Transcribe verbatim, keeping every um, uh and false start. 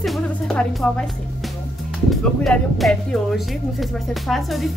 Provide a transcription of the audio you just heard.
Se vocês acertarem qual vai ser, tá bom? Vou cuidar de um pet hoje, não sei se vai ser fácil ou difícil.